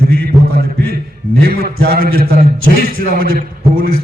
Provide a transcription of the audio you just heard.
తిరిగిపోతా అని చెప్పి నేను కూడా త్యాగం చేస్తాను, జై శ్రీరామ్ అని చెప్పి పోలీసు.